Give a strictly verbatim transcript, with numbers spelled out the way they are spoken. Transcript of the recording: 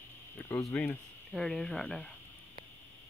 There goes Venus. There it is right there.